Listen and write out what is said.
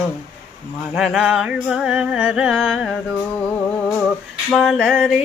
மணநாள் வராதோ மலரி.